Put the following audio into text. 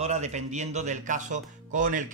Dependiendo del caso con el